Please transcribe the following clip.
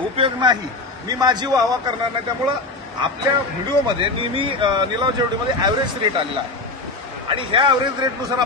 उपयोग नाही. मी माझी वाहवा करणार नाही. त्यामुळं आपल्या व्हिडिओमध्ये नेहमी निलावच्या व्हिडिओमध्ये ॲव्हरेज रेट आलेला आहे आणि ह्या ॲव्हरेज रेटनुसार.